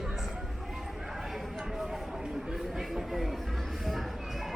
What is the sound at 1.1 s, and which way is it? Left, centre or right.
Clip-clop, centre.